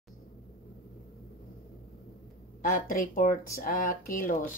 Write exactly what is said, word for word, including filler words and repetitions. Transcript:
Uh, three fourths uh, kilos.